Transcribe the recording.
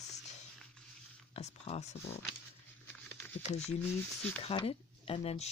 As possible, because you need to cut it and then